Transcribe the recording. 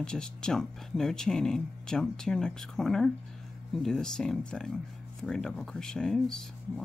Just jump, no chaining, jump to your next corner and do the same thing. 3 double crochets.